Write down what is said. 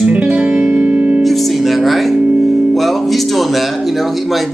You've seen that, right? Well, he's doing that. You know, he might